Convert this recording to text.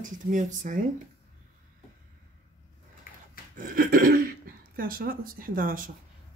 390 في 10 أس 11.